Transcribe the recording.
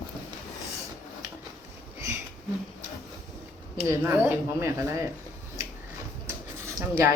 นี่น้ำกินของแม่ก็ได้ น้ำยาย